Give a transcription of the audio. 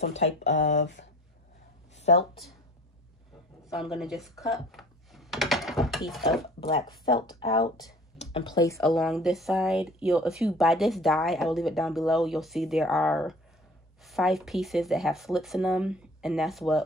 Some type of felt. So I'm going to just cut a piece of black felt out and place along this side. If you buy this die, I will leave it down below. You'll see there are 5 pieces that have slits in them, and that's what